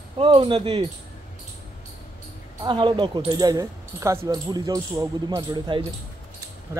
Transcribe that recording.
ઓ નથી, આ હાલો ડખો થઈ જાય છે. ખાસી વાર ભૂલી જાઉં છું, આવું બધું મારા જોડે થાય છે.